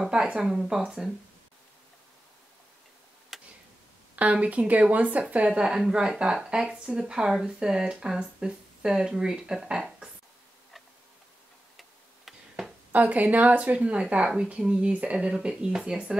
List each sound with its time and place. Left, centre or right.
0.1 s speech: centre
3.3 s tick-tock: centre
4.1 s speech: right
5.5 s speech: centre
12.3 s a sound: centre
12.9 s speech: right